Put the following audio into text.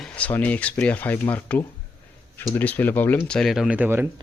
Sony Xperia 5 Mark II, শুধু display problem, চাইলে এটাও নিতে পারেন।